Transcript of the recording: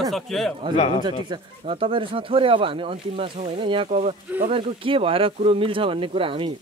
हजुर हुन्छ, ठिक छ। तपाईँहरूसँग थोरै अब हामी अन्तिममा छौँ होइन। यहाँको अब तपाईँहरूको के भएर कुरो मिल्छ भन्ने कुरा हामी।